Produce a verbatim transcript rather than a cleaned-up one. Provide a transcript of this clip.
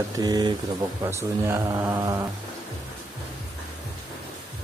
Jadi gerobak baksonya.